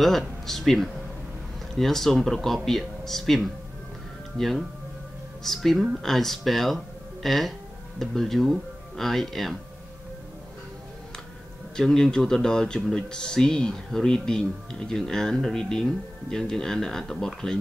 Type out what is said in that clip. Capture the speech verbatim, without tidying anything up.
Word swim យើងសូមប្រកបពាក្យ swim យើង swim I spell S W I M ចឹងយើងចូលទៅដល់ចំណុច C reading យើងអាន reading យើងយើងអាននៅអត្ថបទខ្លី។